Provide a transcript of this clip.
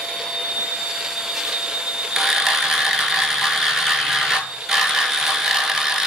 (no speech)